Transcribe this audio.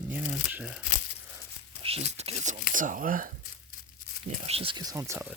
Nie wiem, czy wszystkie są całe. Nie, wszystkie są całe.